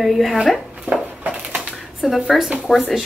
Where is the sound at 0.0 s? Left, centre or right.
Centre.